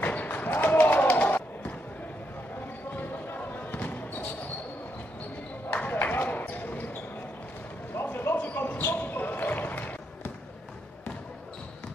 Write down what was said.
Dobrze, dobrze, dobrze, dobrze.